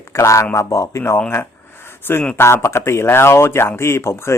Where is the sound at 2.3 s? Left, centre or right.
Left.